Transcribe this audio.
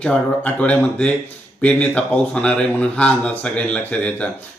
आठवड्यामध्ये पेरणीचा पाऊस होणार आहे, म्हणून हा अंदाज सगळ्यांनी लक्षात घ्यायचा.